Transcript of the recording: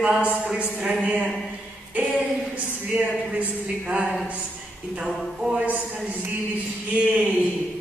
Ласковой стране эльфы светлые скликались, и толпой скользили феи.